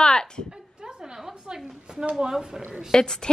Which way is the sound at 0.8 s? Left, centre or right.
Centre.